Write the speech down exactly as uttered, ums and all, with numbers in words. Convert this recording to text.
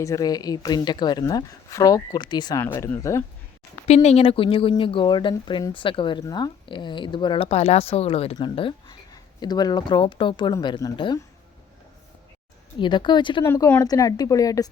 ചെറിയ ഈ പ്രിന്റൊക്കെ വരുന്ന ഫ്രോക്ക് കുർത്തീസാണ് വരുന്നത്. പിന്നെ ഇങ്ങനെ കുഞ്ഞു കുഞ്ഞു ഗോൾഡൻ പ്രിൻറ്റ്സൊക്കെ വരുന്ന ഇതുപോലുള്ള പലാസോകൾ വരുന്നുണ്ട്. ഇതുപോലുള്ള ക്രോപ്പ് ടോപ്പുകളും വരുന്നുണ്ട്. ഇതൊക്കെ വെച്ചിട്ട് നമുക്ക് ഓണത്തിന് അടിപൊളിയായിട്ട്.